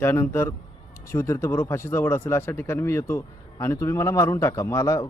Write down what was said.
त्यानंतर शिवतीर्थबरोबर फाशीचा वड असेल, अशा ठिकाणी मी येतो आणि तुम्ही मला मारून टाका. मला.